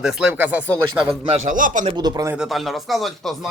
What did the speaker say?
Сливка засолочна, ведмежа лапа, не буду про них детально розказувати, хто знає.